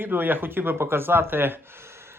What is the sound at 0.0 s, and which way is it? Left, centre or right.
Speech, right.